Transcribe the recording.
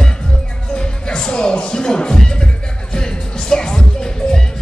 That's all she wrote. The minute that the game starts to go off.